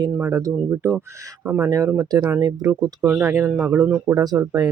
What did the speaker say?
ಏನು ಮಾಡೋದು ಅಂದ್ಬಿಟ್ಟು ಮನೆಯವರು ಮತ್ತು ನಾನಿಬ್ಬರು ಕೂತ್ಕೊಂಡು, ಹಾಗೆ ನನ್ನ ಮಗಳೂ ಕೂಡ ಸ್ವಲ್ಪ.